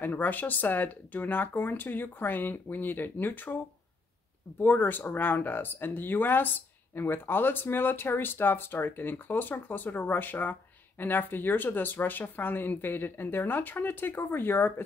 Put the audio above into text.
And Russia said, do not go into Ukraine. We need a neutral borders around us. And the U.S., and with all its military stuff, started getting closer and closer to Russia. And after years of this, Russia finally invaded. And they're not trying to take over Europe.